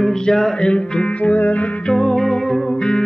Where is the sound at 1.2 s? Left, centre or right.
Left.